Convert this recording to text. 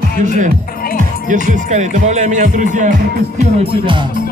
Держи, держи скорее, добавляй меня в друзья, я протестирую тебя.